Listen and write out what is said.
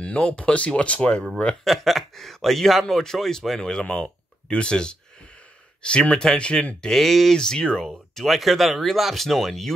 No pussy whatsoever, bro. Like, you have no choice. But anyways, I'm out. Deuces. Semen retention, day 0. Do I care that it relapsed? No, and you